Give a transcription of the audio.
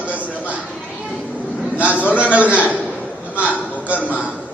பேசுறேம்மா. நான் சொல்றேன் கேளுங்க. அம்மா உட்காருமா.